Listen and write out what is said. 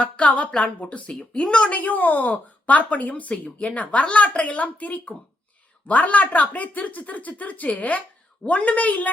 பக்காவா பிளான் போட்டு செய்யும். இன்னொன்னையும் பார்ப்பனியும் செய்யும். என்ன, வரலாற்றை எல்லாம் திரிக்கும். வரலாற்றை அப்படியே திரிச்சு திரிச்சு திரிச்சு ஒண்ணுமே இல்லை.